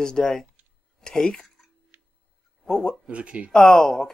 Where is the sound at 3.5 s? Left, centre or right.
Centre.